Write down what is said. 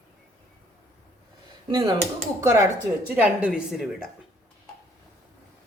ഇനി നമുക്ക് കുക്കർ അടച്ചു വെച്ച് 2 വിസിൽ വിടാം.